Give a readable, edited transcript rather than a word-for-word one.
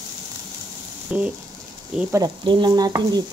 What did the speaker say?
Ipadaplin lang natin dito.